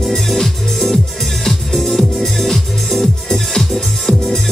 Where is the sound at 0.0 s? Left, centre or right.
Centre.